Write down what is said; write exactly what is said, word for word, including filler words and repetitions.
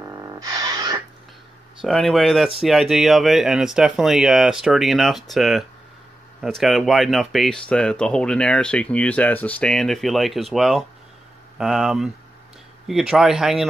So anyway, that's the idea of it, and it's definitely uh, sturdy enough to, it's got a wide enough base to, to hold in there, so you can use that as a stand if you like as well. Um, you could try hanging